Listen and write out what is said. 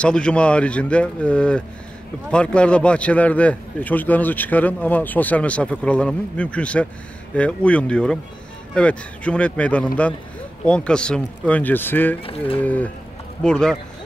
Salı Cuma haricinde parklarda, bahçelerde çocuklarınızı çıkarın ama sosyal mesafe kurallarına mümkünse uyun diyorum. Evet, Cumhuriyet Meydanı'ndan 10 Kasım öncesi burada.